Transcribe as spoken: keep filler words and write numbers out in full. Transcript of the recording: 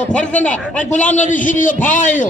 فرزند آهي ۽ غلام نبي شيدي جو ڀاء آهي اهو.